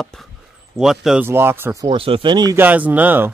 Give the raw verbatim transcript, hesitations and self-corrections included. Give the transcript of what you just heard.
What those locks are for. So if any of you guys know,